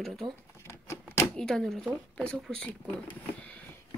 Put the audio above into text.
2단으로도 빼서 볼 수 있고요.